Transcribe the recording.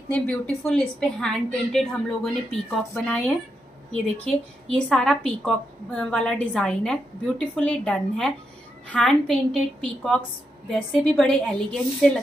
इतने ब्यूटीफुल इस पे हैंड पेंटेड हम लोगों ने पीकॉक बनाए हैं। ये देखिए, ये सारा पीकॉक वाला डिज़ाइन है, ब्यूटीफुली डन है। Hand painted peacocks वैसे भी बड़े एलिगेंट से।